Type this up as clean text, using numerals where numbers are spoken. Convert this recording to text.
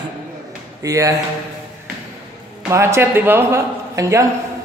Iya. Macet di bawah, Pak. Panjang.